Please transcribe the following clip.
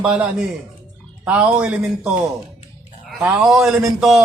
Bala ni. Tao, elemento. Tao, elemento.